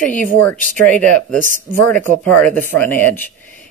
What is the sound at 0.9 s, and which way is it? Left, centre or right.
Speech, centre.